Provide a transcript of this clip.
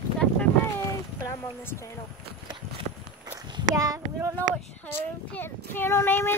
That's for me. But I'm on this channel. Yeah, we don't know what her channel name is.